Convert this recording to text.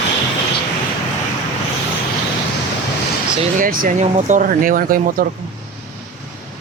So yun guys, yan yung motor. Iniwan ko yung motor ko.